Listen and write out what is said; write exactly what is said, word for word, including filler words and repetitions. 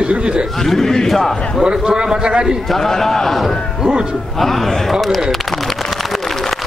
Zviri kuita. Zviri kuita. Toramba takadii? Takadaro. Good. Amen.